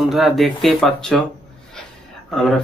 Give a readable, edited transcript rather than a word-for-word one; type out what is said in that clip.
বন্ধুরা দেখতেই পাচ্ছ আমরা।